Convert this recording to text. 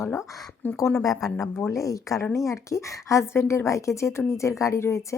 চলো, কোনো ব্যাপার না বলে এই কারণেই আর কি হাজব্যান্ডের বাইকে, যেহেতু নিজের গাড়ি রয়েছে।